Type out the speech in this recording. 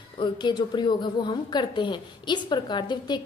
के जो प्रयोग है वो हम करते हैं। इस प्रकार द्वितीयक।